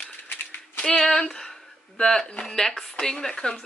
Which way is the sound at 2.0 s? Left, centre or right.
Left.